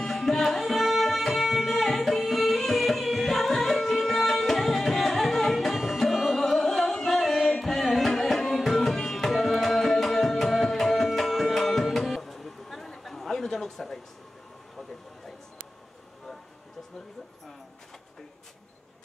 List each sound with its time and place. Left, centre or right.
0.0 s tabla: centre
7.5 s music: centre